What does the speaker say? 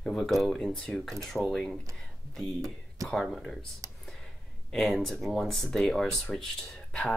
It will go into controlling the car motors. And once they are switched